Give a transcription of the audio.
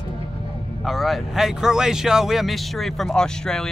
All right. Hey, Croatia, we are Mystery from Australia.